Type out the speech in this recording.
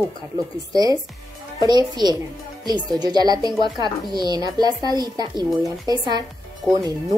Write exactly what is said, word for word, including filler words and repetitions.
Lo que ustedes prefieran. Listo, yo ya la tengo acá bien aplastadita y voy a empezar con el número.